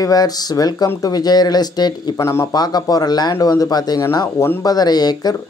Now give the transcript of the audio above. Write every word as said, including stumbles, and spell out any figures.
Viewers, welcome to Vijay Real Estate. இப்போ நம்ம பார்க்க போகிற லேண்டு வந்து பார்த்திங்கன்னா ஒன்பதரை ஏக்கர்.